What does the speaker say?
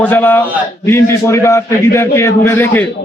উপজেলা বিএনপি পরিবার ত্যাগীদেরকে দূরে রেখে।